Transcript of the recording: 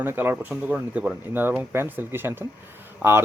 Colour পছন্দ করে নিতে পারেন। ইনার এবং প্যান্ট সিল্কি শ্যান্টন। আর